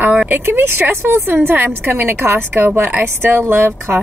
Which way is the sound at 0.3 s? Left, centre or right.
Right.